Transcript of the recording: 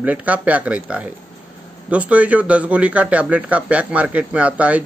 Tablet का pack रहता है। दोस्तों, ये जो 10 गोली का टैबलेट का पैक मार्केट में आता है।